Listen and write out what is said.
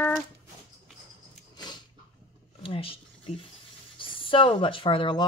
I should be so much farther along.